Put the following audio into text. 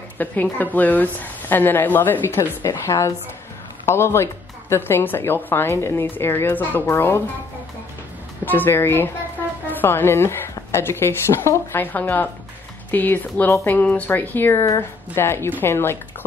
The pink, the blues, and then I love it because it has all of like the things that you'll find in these areas of the world, which is very fun and educational. I hung up these little things right here that you can like clip.